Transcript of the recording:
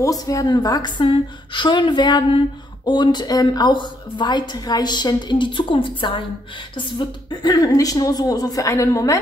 Groß werden, wachsen, schön werden und auch weitreichend in die Zukunft sein. Das wird nicht nur so für einen Moment.